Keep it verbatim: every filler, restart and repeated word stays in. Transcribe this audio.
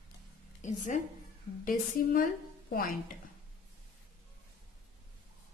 Is a decimal point.